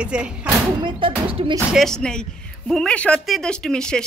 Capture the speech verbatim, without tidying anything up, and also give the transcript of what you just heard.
যে ভূমির তো দুষ্টুমির শেষ নেই, ভূমির সত্যি দুষ্টুমির শেষ।